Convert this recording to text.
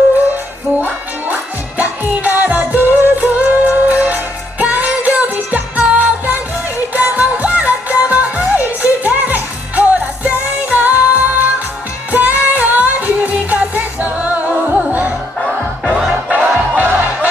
ふわふわしたいならどうぞ。感情日しちゃおうか、泣いても笑っても愛してね。ほらせいの手を響かせそう。